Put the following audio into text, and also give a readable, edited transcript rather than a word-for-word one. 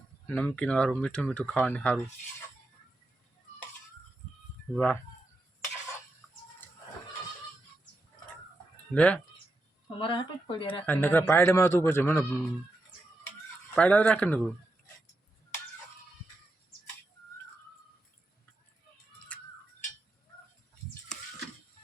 નમકીન વાળું મીઠું મીઠું ખાવાની સારું. વાહ, લે. અમારા હાટું જ પડ્યા. આ નકરા પાયડમાં હતું, પછી મને પાયડા રાખે નકરું.